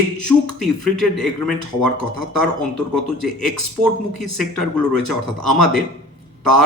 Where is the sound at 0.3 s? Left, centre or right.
Centre.